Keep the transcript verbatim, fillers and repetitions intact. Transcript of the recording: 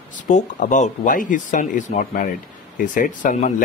Spoke about why his son is not married. He said Salman.